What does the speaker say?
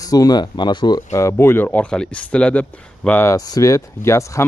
Suvni mana shu boyler orqali isitiladi va svet, gaz.